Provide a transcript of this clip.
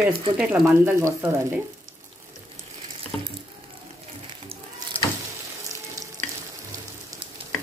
వేసుకుంటే ఇట్లా మందంగా వస్తుందండి.